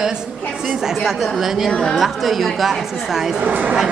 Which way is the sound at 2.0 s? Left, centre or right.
Centre.